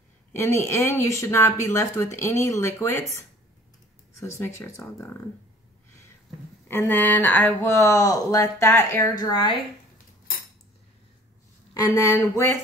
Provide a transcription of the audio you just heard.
In the end, you should not be left with any liquids. So just make sure it's all gone. And then I will let that air dry. And then with